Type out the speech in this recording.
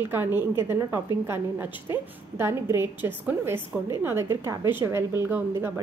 కానీ ఇంకేదైనా టాపింగ్ కానీ నచ్చితే దాన్ని గ్రేట్ చేసుకుని వేసుకోండి. నా దగ్గర క్యాబేజ్ అవైలబుల్గా ఉంది కాబట్టి.